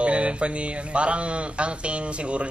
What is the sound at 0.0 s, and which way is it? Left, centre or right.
Speech, right.